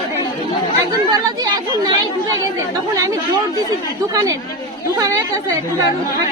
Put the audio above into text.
একজন বললো যে এখন নাই, ডুবে গেছে। তখন আমি দৌড় দিছি দোকানের কাছে।